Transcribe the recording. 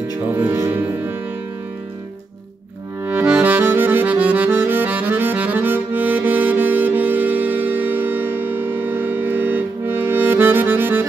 Հավերժում են։